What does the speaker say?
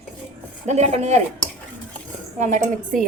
ഇതെന്തിനാ അറിയും? നന്നായിട്ട് മിക്സ് ചെയ്യുക.